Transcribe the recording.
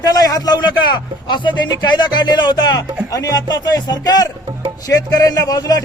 हात लावू नका असं त्यांनी कायदा काढलेला होता. आणि आताचं हे सरकार शेतकऱ्यांना बाजूला.